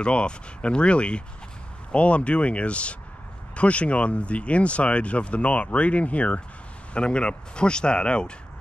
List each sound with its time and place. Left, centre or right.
0.0 s speech: left
6.9 s speech: left